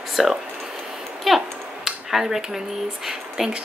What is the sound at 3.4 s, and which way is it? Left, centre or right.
Speech, centre.